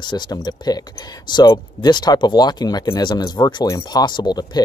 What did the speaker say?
system to pick. So this type of locking mechanism is virtually impossible to pick.